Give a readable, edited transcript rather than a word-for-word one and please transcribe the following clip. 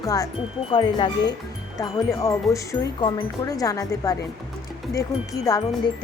উপকারে লাগে, তাহলে অবশ্যই কমেন্ট করে জানাতে পারেন। দেখুন কি দারুণ দেখতে।